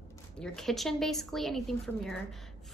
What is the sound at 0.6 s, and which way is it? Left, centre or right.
A woman's voice, centre.